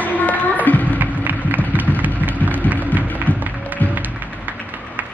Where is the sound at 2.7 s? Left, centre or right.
Right.